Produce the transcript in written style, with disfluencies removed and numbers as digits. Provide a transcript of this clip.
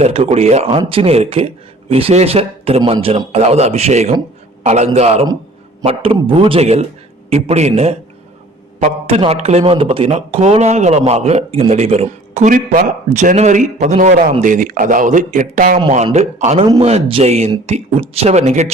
இருக்கக்கூடிய ஆஞ்சநேயருக்கு விசேஷ திருமஞ்சனம், அதாவது அபிஷேகம், அலங்காரம் மற்றும் பூஜைகள் இப்படின்னு 10 நாட்களையுமே வந்து பார்த்தீங்கன்னா கோலாகலமாக இங்கே நடைபெறும். குறிப்பாக ஜனவரி 11ஆம் தேதி, அதாவது 8ஆம் ஆண்டு அனும ஜெயந்தி உற்சவ நிகழ்ச்சி.